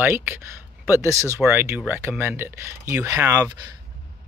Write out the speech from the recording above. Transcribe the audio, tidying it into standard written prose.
Like, but this is where I do recommend it. You have